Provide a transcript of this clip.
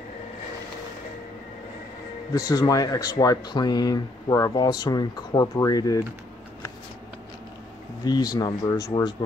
This is my XY plane where I've also incorporated these numbers, whereas